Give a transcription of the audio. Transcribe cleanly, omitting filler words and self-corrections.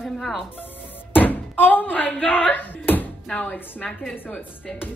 Him how. Oh my gosh! Now like smack it so it stays.